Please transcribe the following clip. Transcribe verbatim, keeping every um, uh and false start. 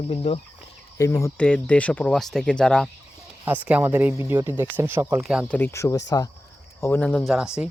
বৃন্দ, এই মুহূর্তে দেশ ও প্রবাস থেকে যারা আজকে আমাদের এই ভিডিওটি দেখছেন, সকলকে আন্তরিক শুভেচ্ছা অভিনন্দন জানাচ্ছি।